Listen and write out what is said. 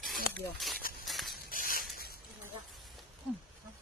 นิดเดียว